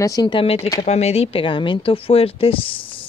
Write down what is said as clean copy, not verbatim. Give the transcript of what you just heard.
Una cinta métrica para medir, pegamento fuerte.